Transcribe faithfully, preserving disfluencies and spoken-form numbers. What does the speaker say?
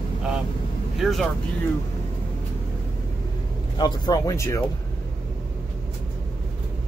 Um, here's our view out the front windshield.